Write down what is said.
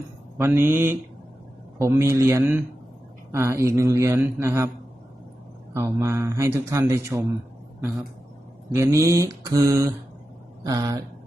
วันนี้ ผมมีเหรียญ อีกหนึ่งเหรียญนะครับ เอามาให้ทุกท่านได้ชมนะครับ เหรียญนี้คือ